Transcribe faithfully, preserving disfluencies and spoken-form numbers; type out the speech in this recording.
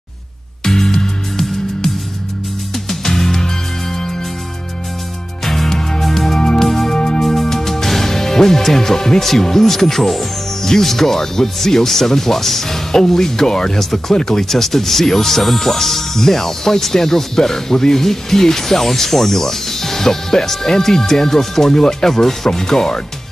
When dandruff makes you lose control, use Guard with Z O seven Plus. Only Guard has the clinically tested Z O seven Plus. Now fights dandruff better with a unique pH balance formula. The best anti-dandruff formula ever from Guard.